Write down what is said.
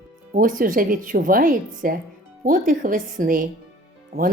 Ось уже відчувається подих весни. Вона